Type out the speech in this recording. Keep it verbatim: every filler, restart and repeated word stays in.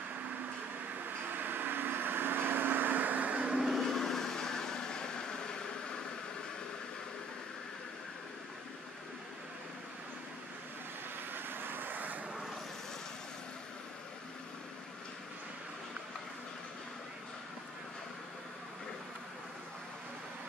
(no speech)